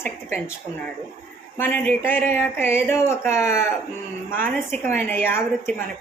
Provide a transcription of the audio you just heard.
ఆసక్తి పెంచుకున్నాడు. మనం రిటైర్ అయ్యాక ఏదో ఒక మానసికమైన యావృత్తి మనకు.